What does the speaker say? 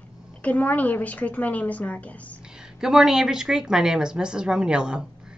Good morning, Avery's Creek. My name is Nargis. Good morning, Avery's Creek. My name is Mrs. Romaniello.